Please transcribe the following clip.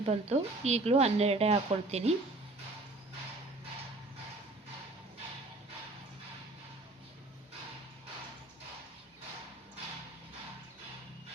ಬಂತು. ಈಗಲೂ 12 ಹಾಕ್ಕೊಳ್ತೀನಿ.